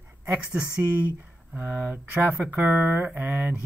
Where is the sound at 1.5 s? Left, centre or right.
Right.